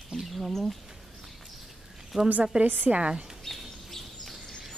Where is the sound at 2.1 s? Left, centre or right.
Centre.